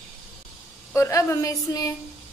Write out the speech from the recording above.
और अब हमें इसमें